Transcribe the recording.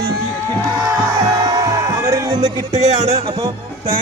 അവരിൽ നിന്ന് കിട്ടുകയാണ്. അപ്പോ.